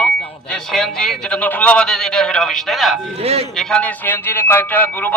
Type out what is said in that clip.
যে সিএনজি যেটা নথুল্লাবাদে এটা হেড অফিস, তাই না? এখানে সিএনজির কয়েকটা গ্রুপ।